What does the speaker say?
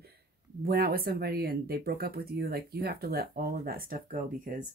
went out with somebody and they broke up with you. Like, you have to let all of that stuff go because